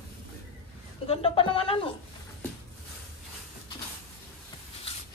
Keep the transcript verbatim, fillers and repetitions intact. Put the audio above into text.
Ang ganda pa naman ano.